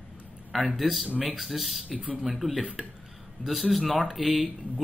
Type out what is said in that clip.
and this makes this equipment to lift. This is not a good